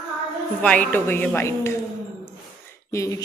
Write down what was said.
White हो गई है, वाइट। ये।